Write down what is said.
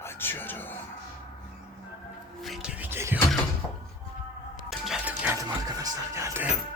Açıyorum. Ve geri geliyorum. Geldim geldim arkadaşlar, geldim.